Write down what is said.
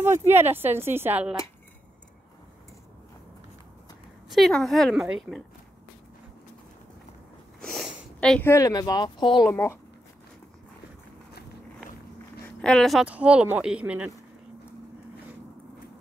Voit viedä sen sisälle. Siinä on hölmö ihminen. Ei hölmö, vaan holmo. Ellei sä oot holmo ihminen.